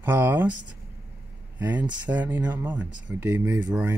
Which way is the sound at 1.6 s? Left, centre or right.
Centre.